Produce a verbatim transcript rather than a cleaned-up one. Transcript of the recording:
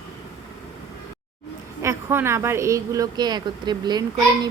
এখন আবার এইগুলোকে একত্রে ব্লেন্ড করে নিব।